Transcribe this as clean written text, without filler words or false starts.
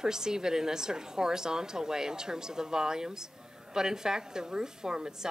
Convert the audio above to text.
Perceive it in a sort of horizontal way in terms of the volumes, but in fact the roof form itself.